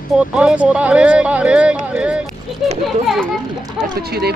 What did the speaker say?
Transparente. Eu tô vendo. Essa eu tirei.